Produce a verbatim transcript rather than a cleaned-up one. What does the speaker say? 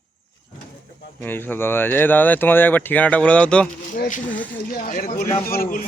এই সব দাদা আছে। এই দাদা, তোমাদের একবার ঠিকানাটা বলে দাও তো।